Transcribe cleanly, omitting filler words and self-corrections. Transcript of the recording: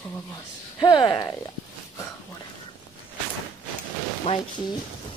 Hey, whatever. Mikey.